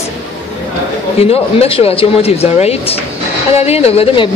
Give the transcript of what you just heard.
You know, make sure that your motives are right. And at the end of the day,